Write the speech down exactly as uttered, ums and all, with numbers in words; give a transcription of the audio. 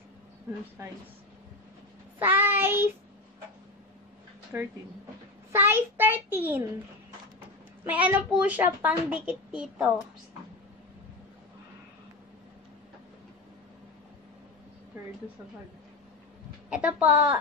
Ano size? Size thirteen. Size thirteen. May ano po siya pang dikit dito. Pero ito sa bag. Ito po.